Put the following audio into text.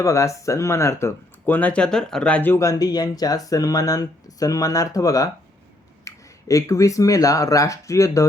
बघा सन्मानार्थ कोणाच्या, तर राजीव गांधी यांच्या सन्मानार्थ बघा 21 मेला राष्ट्रीय.